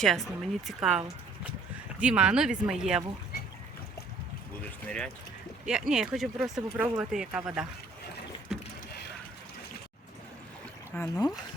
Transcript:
Чесно, мені цікаво. Діма, а ну візьми Єву. Будеш нирять? Ні, я хочу просто попробувати, яка вода. А ну.